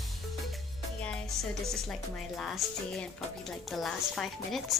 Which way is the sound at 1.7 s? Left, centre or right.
Centre.